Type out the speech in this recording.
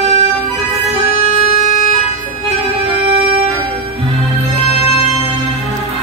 (no speech)